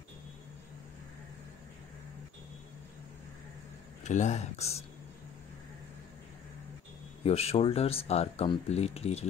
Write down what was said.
Relax. Your shoulders are completely relaxed.